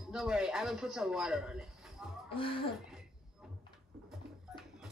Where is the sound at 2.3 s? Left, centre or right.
Centre.